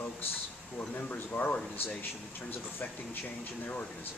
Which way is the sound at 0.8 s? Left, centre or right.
Left.